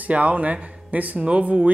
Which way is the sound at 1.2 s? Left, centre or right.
Right.